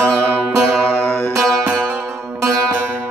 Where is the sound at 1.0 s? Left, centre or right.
Left.